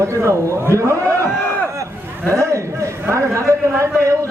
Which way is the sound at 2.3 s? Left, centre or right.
Right.